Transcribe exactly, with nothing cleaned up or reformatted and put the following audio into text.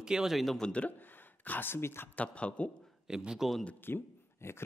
깨어져 있는 분들은 가슴이 답답하고 무거운 느낌.